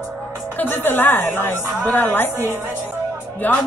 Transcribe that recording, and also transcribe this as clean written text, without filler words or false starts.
Cause it's a lot, like, but I like it. Y'all.